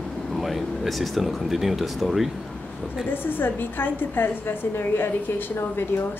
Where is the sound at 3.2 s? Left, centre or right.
Left.